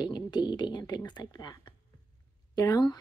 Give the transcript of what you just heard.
And dating and things like that. You know?